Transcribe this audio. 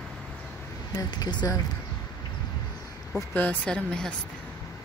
Evet, gözəldir. Bu böyəsərin məhəsdir.